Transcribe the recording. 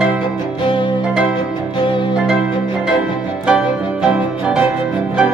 (no speech)